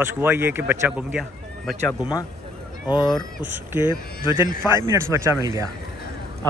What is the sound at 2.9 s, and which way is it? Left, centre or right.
Speech, centre.